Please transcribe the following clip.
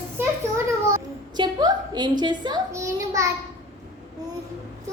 చూడు. చెప్పు, ఏం చేస్తావు? నేను.